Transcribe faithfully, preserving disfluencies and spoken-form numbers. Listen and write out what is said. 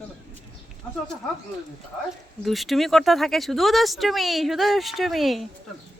দুষ্টুমি করতে থাকে, শুধু দুষ্টুমি, শুধু দুষ্টুমি।